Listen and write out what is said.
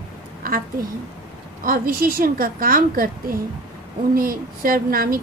आते हैं और विशेषण का काम करते हैं, उन्हें सर्वनामिक।